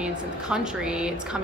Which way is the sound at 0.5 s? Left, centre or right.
Centre.